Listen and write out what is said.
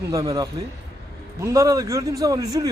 Da meraklıyım. Bunlara da gördüğüm zaman üzülüyorum.